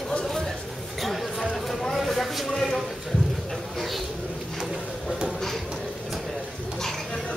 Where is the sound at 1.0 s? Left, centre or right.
Centre.